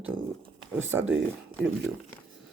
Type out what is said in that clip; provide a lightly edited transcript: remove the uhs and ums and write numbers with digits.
Розсадою люблю.